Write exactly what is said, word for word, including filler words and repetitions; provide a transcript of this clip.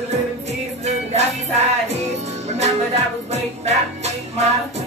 Little tears, that's just how it is. Remember that was way back, mama.